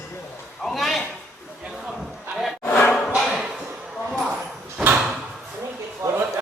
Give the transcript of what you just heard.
เอาไง